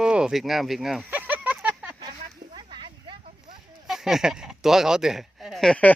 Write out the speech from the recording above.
พริกงามพริกงาม ตัวเขาเตะ